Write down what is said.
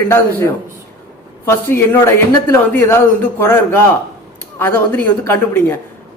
ரெண்டாவது விஷயம், ஃபர்ஸ்ட் என்னோட எண்ணத்துல வந்து ஏதாவது வந்து குறை இருக்கா, அதை வந்து நீங்க வந்து கண்டுபிடிங்க.